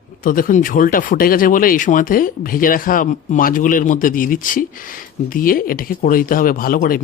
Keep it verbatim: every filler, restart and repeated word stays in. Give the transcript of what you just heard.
তো দেখুন ঝোলটা ফুটে গেছে বলে এই সময়তে ভেজে রাখা মাছগুলোর মধ্যে দিয়ে দিচ্ছি। দিয়ে এটাকে করে দিতে হবে ভালো করে।